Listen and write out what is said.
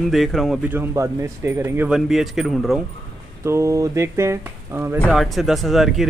देख रहा हूँ अभी जो हम बाद में स्टे करेंगे, 1 BHK ढूंढ रहा हूँ, तो देखते हैं। वैसे 8 से 10 हज़ार की।